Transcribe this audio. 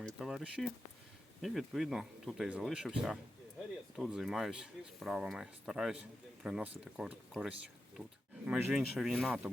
Мої товариші. І відповідно тут і залишився, тут займаюсь справами, стараюсь приносити користь тут. Майже інша війна, тому.